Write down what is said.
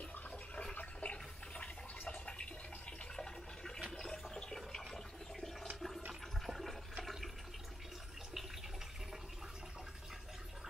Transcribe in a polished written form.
(no speech)